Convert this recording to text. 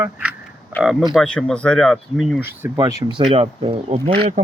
Ми бачимо заряд в менюшці, бачимо заряд одної.